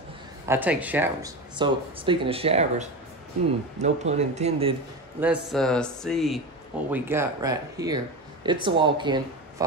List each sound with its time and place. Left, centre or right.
0.5 s speech: centre
5.2 s speech: centre